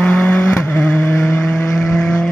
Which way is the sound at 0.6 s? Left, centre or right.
Left.